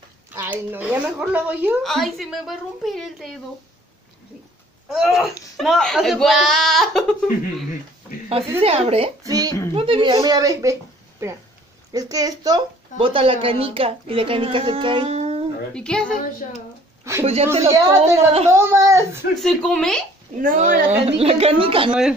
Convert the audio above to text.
Ay, no, ya mejor lo hago yo. Ay, se me va a romper el dedo. No, no se puede. ¡Guau! ¿Así se abre? Sí. No te mira, mira, ve, ve. Espera. Es que esto bota la canica y la canica se cae. ¿Y qué hace? Pues ya te lo tomas. ¿Se come? No, la canica. La canica no.